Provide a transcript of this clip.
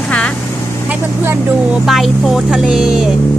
คะให้เพื่อนๆดูใบโพทะเล